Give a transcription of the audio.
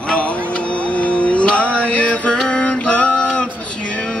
All I ever loved was you.